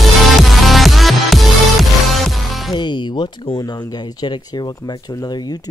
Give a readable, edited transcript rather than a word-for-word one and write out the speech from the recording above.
Hey, what's going on, guys? Jetix here. Welcome back to another YouTube.